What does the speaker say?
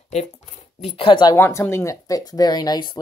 Because I want something that fits very nicely.